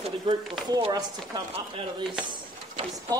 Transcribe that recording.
For the group before us to come up out of this pile.